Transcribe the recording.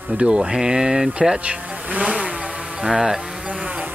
We'll do a little hand catch. All right.